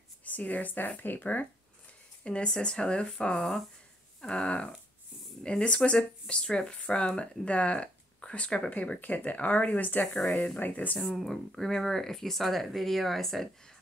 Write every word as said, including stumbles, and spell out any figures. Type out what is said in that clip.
See, there's that paper. And this says Hello Fall. Uh, and this was a strip from the scrapbook paper kit that already was decorated like this. And remember, if you saw that video, I said